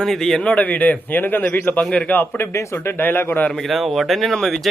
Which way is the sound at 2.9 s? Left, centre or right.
Left.